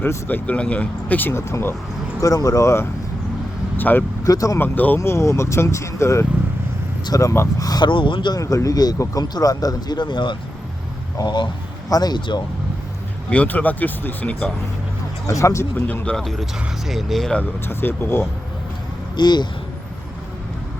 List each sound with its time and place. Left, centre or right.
0.3 s speech: left
1.3 s speech: left
2.2 s speech: left
3.8 s speech: left
4.2 s speech: left
4.5 s speech: left
4.9 s speech: left
8.4 s speech: left
11.2 s speech: left
13.3 s speech: left
15.3 s speech: left
16.1 s speech: centre
17.7 s speech: left
19.1 s speech: left